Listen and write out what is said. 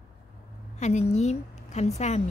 하느님 감사합니다.